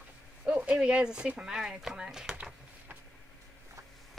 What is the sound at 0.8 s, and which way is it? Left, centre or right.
Speech, centre.